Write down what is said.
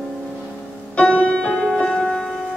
(no speech)